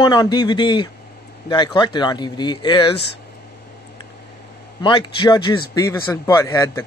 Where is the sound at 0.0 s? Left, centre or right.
Centre.